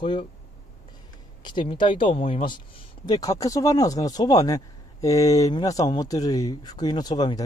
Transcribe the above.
来てみたいと思います。で、かけそばなんですけど、そばね、皆さん思ってるより福井のそばみたい。